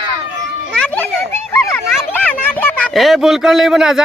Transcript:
এ ভুল করলেই না।